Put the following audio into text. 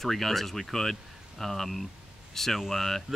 Three guns as we could.